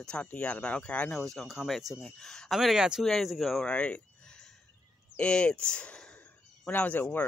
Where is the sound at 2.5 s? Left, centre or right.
Centre.